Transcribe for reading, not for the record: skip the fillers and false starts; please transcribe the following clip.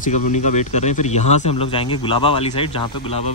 उन्हीं का वेट कर रहे हैं। फिर यहाँ से हम लोग जाएंगे गुलाबा वाली साइड, जहाँ पे गुलाबा।